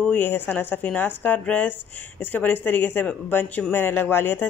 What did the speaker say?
ये है सना सफीनाज का ड्रेस। इसके ऊपर इस तरीके से बंच मैंने लगवा लिया था।